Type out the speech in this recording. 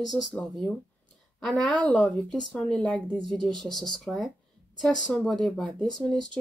Jesus love you and I love you. Please, family, like this video, share, subscribe, tell somebody about this ministry.